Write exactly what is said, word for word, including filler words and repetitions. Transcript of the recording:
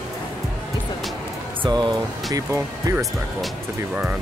It's okay. So, people, be respectful to people around.